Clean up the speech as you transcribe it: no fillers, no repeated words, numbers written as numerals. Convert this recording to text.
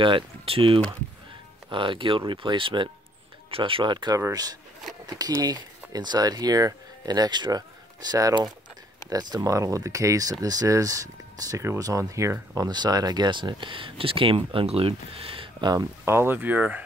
Got two Guild replacement truss rod covers. The key inside here, an extra saddle. That's the model of the case that this is. The sticker was on here on the side, I guess, and it just came unglued. All of your